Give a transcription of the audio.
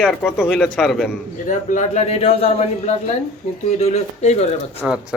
আর কত হইলে ছাড়বেন? এটা ব্লাড লাইন, এটাও Germany blood line, কিন্তু এটা হলো এই ঘরের বাচ্চা। আচ্ছা।